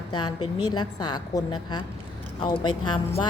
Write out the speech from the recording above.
จารย์เป็นมีดรักษาคนนะคะ เอาไปทำไหว้